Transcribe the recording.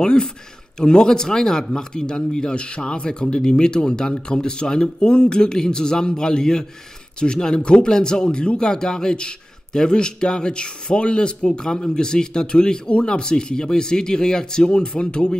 Wolf. Und Moritz Reinhardt macht ihn dann wieder scharf, er kommt in die Mitte und dann kommt es zu einem unglücklichen Zusammenprall hier zwischen einem Koblenzer und Luka Garic. Der wischt Garic volles Programm im Gesicht, natürlich unabsichtlich, aber ihr seht die Reaktion von Tobi.